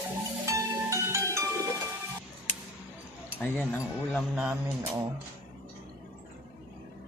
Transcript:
Ayan ang ulam namin, oh.